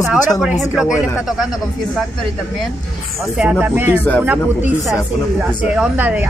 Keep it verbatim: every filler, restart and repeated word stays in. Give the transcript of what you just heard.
Ahora, por ejemplo, que él está tocando con Fear Factory también. O sea, una putiza, también una una putiza, putiza, sí, una putiza. Hace onda de.